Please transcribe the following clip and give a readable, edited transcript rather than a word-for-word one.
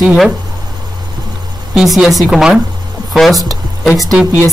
See here PCSE command, first XTPS.